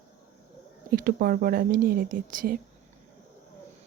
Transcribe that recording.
একটু পরপর আমি নেড়ে দিচ্ছি।